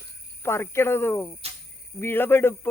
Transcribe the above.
പറിക്കണതും വിളവെടുപ്പും.